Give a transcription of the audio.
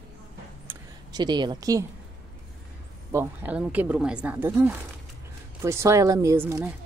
Tirei ela aqui. Bom, ela não quebrou mais nada, não. Foi só ela mesma, né?